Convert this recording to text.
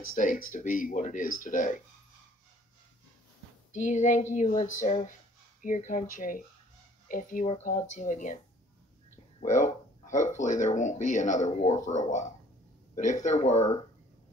States to be what it is today. Do you think you would serve your country if you were called to again? Well, hopefully there won't be another war for a while. But if there were,